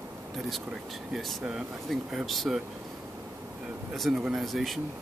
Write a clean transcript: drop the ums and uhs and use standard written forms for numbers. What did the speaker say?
That is correct, yes. I think perhaps as an organization,